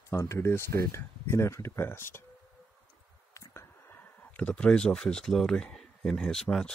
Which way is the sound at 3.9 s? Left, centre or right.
Left.